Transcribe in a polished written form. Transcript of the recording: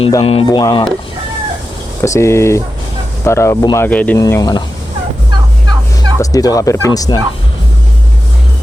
Bandang bunganga kasi para bumagay din yung ano. Tapos dito copper pins na.